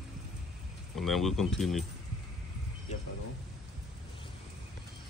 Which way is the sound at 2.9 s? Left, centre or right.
Left.